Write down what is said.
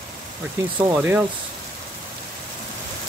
Aqui em São Lourenço.